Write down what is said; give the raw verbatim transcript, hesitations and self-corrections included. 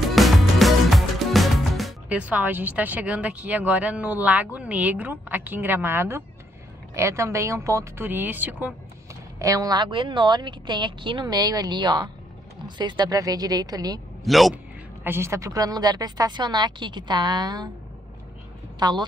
Pessoal, a gente tá chegando aqui agora no Lago Negro, aqui em Gramado. É também um ponto turístico. É um lago enorme que tem aqui no meio ali, ó. Não sei se dá pra ver direito ali. Nope. A gente tá procurando lugar pra estacionar aqui, que tá... Tá lotado.